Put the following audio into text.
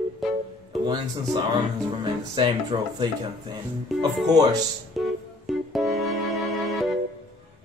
The one since Aurum has remained the same through thick and thin. Of course.